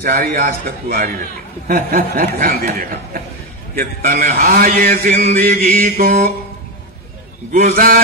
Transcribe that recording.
बेचारी आज तक कुंवारी रही। ध्यान दीजिएगा कि तन्हा ये जिंदगी को गुजार।